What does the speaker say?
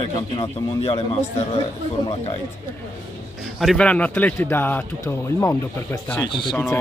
Il campionato mondiale Master Formula Kite. Arriveranno atleti da tutto il mondo per questa competizione. Ci sono.